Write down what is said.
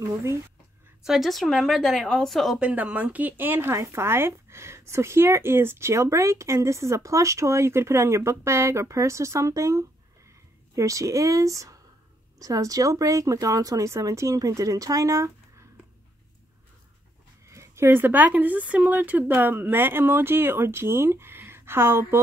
Movie. So I just remembered that I also opened the monkey and high five. So here is Jailbreak, and this is a plush toy. You could put it on your book bag or purse or something. Here she is. So that's Jailbreak, McDonald's 2017, printed in China. Here's the back, and this is similar to the Meh emoji or Jean, how both